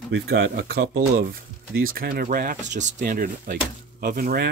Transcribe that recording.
We've got a couple of these kind of racks, just standard like oven rack.